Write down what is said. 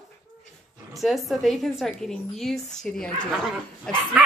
Just so they can start getting used to the idea of